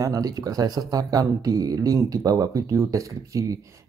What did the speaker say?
Nanti juga saya sertakan di link di bawah video deskripsi.